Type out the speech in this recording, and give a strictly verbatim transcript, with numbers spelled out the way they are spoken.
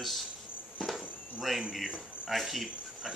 Rain gear. I keep I